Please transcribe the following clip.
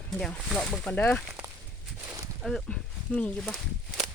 เดี๋ยวเลาะเบิ่งก่อนเด้อ เออ มีอยู่บ่?